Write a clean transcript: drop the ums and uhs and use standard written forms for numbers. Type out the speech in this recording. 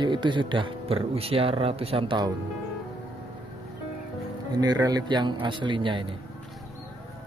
Itu sudah berusia ratusan tahun. Ini relief yang aslinya ini.